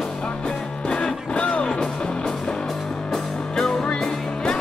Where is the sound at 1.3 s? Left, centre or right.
Left.